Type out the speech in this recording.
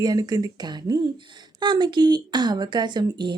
అనుకుంది. కానీ ఆమెకి ఆ అవకాశం.